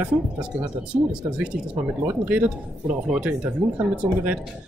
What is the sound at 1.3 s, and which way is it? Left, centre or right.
Speech, centre.